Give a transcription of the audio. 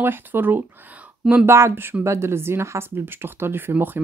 واحد في ال rôle، ومن بعد باش نبدل الزينة حسب اللي باش تخطر لي في مخي.